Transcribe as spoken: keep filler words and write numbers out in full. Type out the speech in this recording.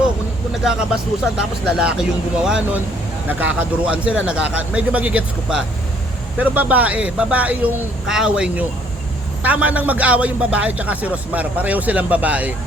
Kung, kung nagkakabastusan tapos lalaki yung gumawa nun, nagkakaduruan sila, nagkaka, medyo magigets ko pa. Pero babae, babae yung kaaway nyo. Tama nang mag-away yung babae tsaka si Rosmar, pareho silang babae.